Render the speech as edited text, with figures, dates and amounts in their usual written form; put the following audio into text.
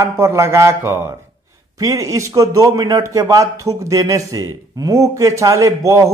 पर लगाकर फिर इसको 2 मिनट के बाद थूक देने से मुंह के छाले बहुत।